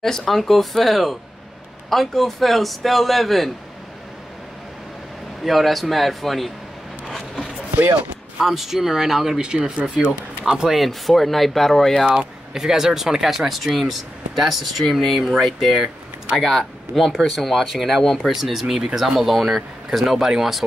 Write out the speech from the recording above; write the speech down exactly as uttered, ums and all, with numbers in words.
It's Uncle Phil. Uncle Phil still living. Yo, that's mad funny. But yo, I'm streaming right now. I'm gonna be streaming for a few. I'm playing Fortnite Battle Royale. If you guys ever just wanna catch my streams, that's the stream name right there. I got one person watching, and that one person is me because I'm a loner, because nobody wants to